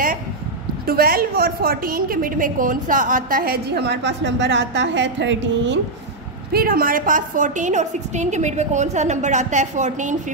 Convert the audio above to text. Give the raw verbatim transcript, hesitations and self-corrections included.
Twelve और fourteen के mid में कौन सा आता है जी? हमारे पास नंबर आता है थर्टीन। फिर हमारे पास फोर्टीन और सिक्सटीन के मिड में कौन सा नंबर आता है? फोर्टीन।